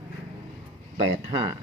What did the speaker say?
85